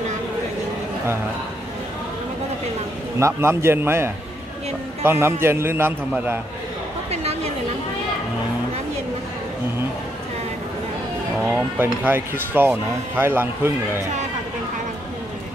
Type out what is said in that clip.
น้ำมันจะเย็น อ่าฮะ แล้วมันก็จะเป็นรังผึ้ง น้ำเย็นไหมอ่ะ เย็น ต้องน้ำเย็นหรือน้ำธรรมดา ก็เป็นน้ำเย็นหรือน้ำ อืม น้ำเย็นนะคะ อือฮึ ใช่ค่ะ อ๋อเป็นคล้ายคริสตัลนะคล้ายรังผึ้งเลย ใช่ค่ะจะเป็นคล้ายรังผึ้งเลย